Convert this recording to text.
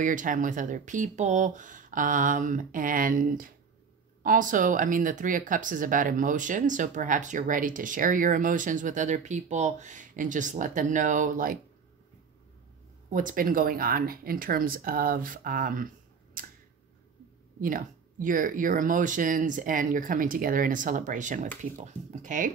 Your time with other people. And also, I mean, the Three of Cups is about emotion. So perhaps you're ready to share your emotions with other people and just let them know, like, what's been going on in terms of, you know, your emotions, and you're coming together in a celebration with people. Okay.